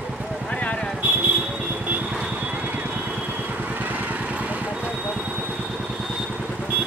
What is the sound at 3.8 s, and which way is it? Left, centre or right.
Vehicle, right.